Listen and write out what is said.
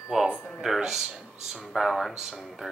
Well, there's some balance and